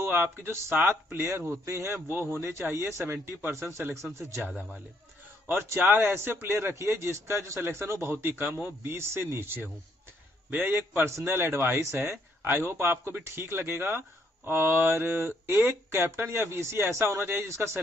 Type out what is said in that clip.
आपके जो 7 प्लेयर होते हैं वो होने चाहिए 70% सिलेक्शन से ज्यादा वाले, और 4 ऐसे प्लेयर रखिए जिसका जो सिलेक्शन हो बहुत ही कम हो, 20 से नीचे हो। भैया ये एक पर्सनल एडवाइस है, I hope आपको भी ठीक लगेगा। और एक कैप्टन या वीसी ऐसा होना चाहिए जिसका।